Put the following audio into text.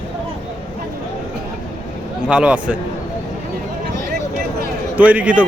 ভালো আছে, তৈরিকৃত।